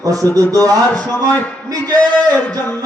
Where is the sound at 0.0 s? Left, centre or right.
Right.